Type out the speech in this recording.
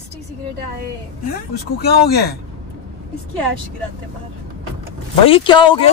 Cigarette आए। उसको क्या हो गया है? इसकी ऐश गिराते बाहर। भाई क्या हो गया?